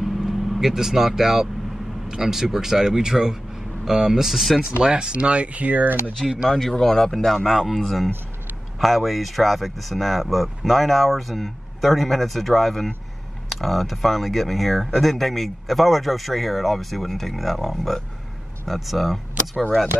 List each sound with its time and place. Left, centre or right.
0.0 s vehicle: centre
2.0 s speech: centre
4.7 s speech: right
6.5 s speech: centre